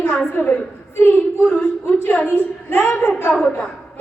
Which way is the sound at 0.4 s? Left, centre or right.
Left.